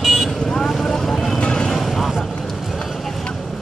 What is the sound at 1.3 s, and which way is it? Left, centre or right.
Vehicle, centre.